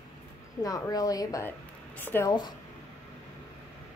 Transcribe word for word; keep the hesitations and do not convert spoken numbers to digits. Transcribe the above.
Not really, but still.